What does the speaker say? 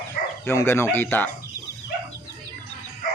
Yung ganong kita.